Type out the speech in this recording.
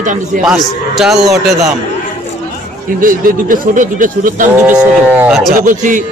পাঁচটা লটে দাম। কিন্তু দুটো ছোট, দুটো ছোট দাম, দুটো ছোট। আচ্ছা। ওটা বলছি।